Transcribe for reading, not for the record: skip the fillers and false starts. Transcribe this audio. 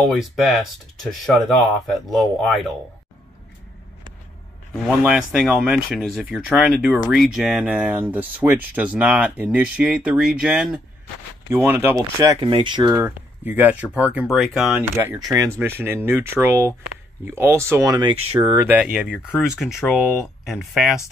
Always best to shut it off at low idle. And one last thing I'll mention is if you're trying to do a regen and the switch does not initiate the regen, you want to double check and make sure you got your parking brake on, you got your transmission in neutral. You also want to make sure that you have your cruise control and fast